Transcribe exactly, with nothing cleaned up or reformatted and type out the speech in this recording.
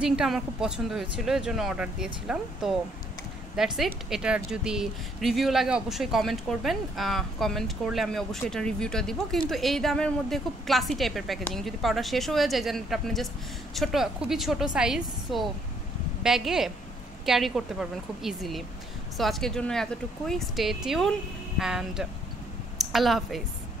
প্যাকেজিংটা আমার খুব পছন্দ হয়েছিল, এর জন্য অর্ডার দিয়েছিলাম। তো that's it. এটার যদি রিভিউ লাগে অবশ্যই কমেন্ট করবেন, কমেন্ট করলে আমি অবশ্যই এটার রিভিউটা দিব। কিন্তু এই দামের মধ্যে খুব ক্লাসি টাইপের প্যাকেজিং, যদি পাউডার শেষ হয়ে যায় যেন এটা আপনি জাস্ট ছোট, খুবই ছোট সাইজ, সো ব্যাগে ক্যারি করতে পারবেন খুব ইজিলি। সো আজকের জন্য এতটুকুই। Stay tune and আল্লাহ হাফেজ।